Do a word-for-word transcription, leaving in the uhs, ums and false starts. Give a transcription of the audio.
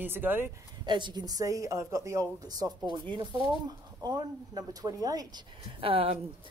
Years ago. As you can see, I've got the old softball uniform on, number twenty-eight. Um,